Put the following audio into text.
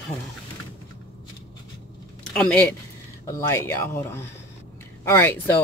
Hold on. I'm at a light, y'all. Hold on. All right, so